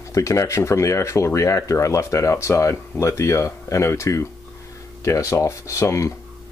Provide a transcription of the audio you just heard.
The connection from the actual reactor, I left that outside, let the NO2 gas off. Some